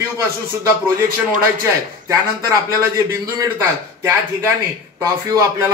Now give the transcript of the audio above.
पासून सुद्धा प्रोजेक्शन ओढायचे आहे. त्यानंतर आपल्याला जे बिंदू मिळतात त्या ठिकाणी टॉप व्ह्यू आपल्याला.